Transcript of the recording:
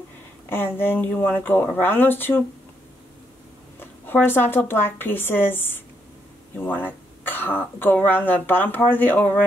And then you want to go around those two horizontal black pieces. You want to go around the bottom part of the O-ring.